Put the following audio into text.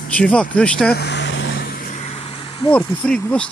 Ceva, că ăștia mor cu frigul ăsta.